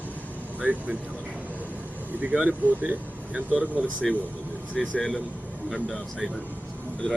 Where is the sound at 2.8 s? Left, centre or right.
Right.